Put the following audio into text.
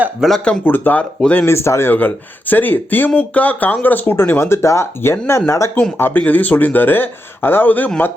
விளக்கம் கொடுத்தார் உதயநிதி ஸ்டாலின் அவர்கள். சரி, திமுக காங்கிரஸ் கூட்டணி வந்துட்டா என்ன நடக்கும் அப்படிங்கிறதையும் சொல்லியிருந்தாரு. அதாவது